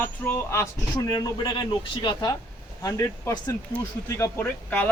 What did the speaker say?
মাত্র 899 টাকায় নকশি কাঁথা, 100% পিওর সুতি কাপড়ে। কালার।